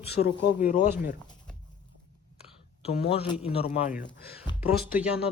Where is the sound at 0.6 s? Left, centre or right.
Left.